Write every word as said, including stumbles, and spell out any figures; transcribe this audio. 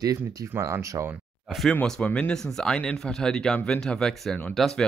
Definitiv mal anschauen. Dafür muss wohl mindestens ein Innenverteidiger im Winter wechseln und das wäre